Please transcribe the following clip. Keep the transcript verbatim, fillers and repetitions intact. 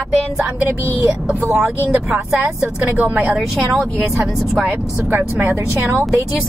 Happens, I'm gonna be vlogging the process, so it's gonna go on my other channel. If you guys haven't subscribed, subscribe to my other channel. They do